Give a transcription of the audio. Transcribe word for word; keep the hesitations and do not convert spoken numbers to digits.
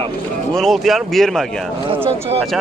O'n olti yarim bermagan. Qachon?